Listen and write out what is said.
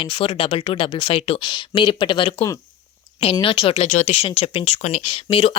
9422552. మీరు ఇప్పటి వరకు ఎన్నో చోట్ల జ్యోతిష్యం చెప్పించుకొని మీరు.